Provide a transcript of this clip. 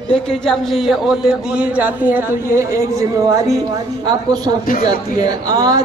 देखिए, जब ये ओहदे दिए जाते हैं तो ये एक जिम्मेवारी आपको सौंपी जाती है। आज।